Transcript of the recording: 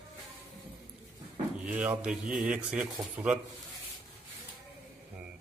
ये आप देखिए, एक से एक खूबसूरत।